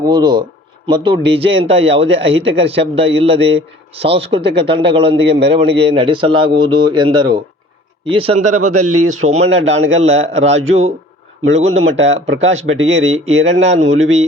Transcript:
ಮತ್ತು ಡಿಜೆಯಂತಹ ಯಾವುದೇ ಅಹಿತಕರ ಶಬ್ದ ಇಲ್ಲದೆ ಸಾಂಸ್ಕೃತಿಕ ತಂಡಗಳೊಂದಿಗೆ ಮೆರವಣಿಗೆ ನಡೆಸಲಾಗುವುದು ಎಂದರು. ಈ ಸಂದರ್ಭದಲ್ಲಿ ಸೋಮಣ್ಣ ಡಾಣಗಲ್ಲ, ರಾಜು ಮುಳಗುಂದಮಠ, ಪ್ರಕಾಶ್ ಬೆಟಗೇರಿ, ಈರಣ್ಣ ನೂಲ್ವಿ.